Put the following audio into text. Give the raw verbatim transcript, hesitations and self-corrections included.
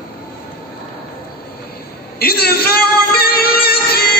ادفع بالتي.